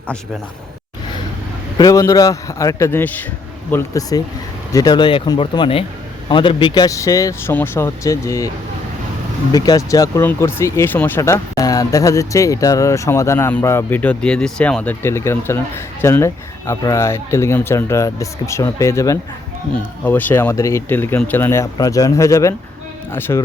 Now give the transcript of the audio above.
আসবে না। প্রিয় বন্ধুরা, আরেকটা জিনিস বলতেছি, যেটা হলো এখন বর্তমানে আমাদের বিকাশের সমস্যা হচ্ছে যে বিকাশ যা ক্লোন করছি এই সমস্যাটা দেখা যাচ্ছে, এটার সমাধান আমরা ভিডিও দিয়ে দিচ্ছি আমাদের টেলিগ্রাম চ্যানেলে। আপনারা টেলিগ্রাম চ্যানেলটা ডিসক্রিপশনে পেয়ে যাবেন। অবশ্যই আমাদের এই টেলিগ্রাম চ্যানেলে আপনারা জয়েন হয়ে যাবেন আশা করি।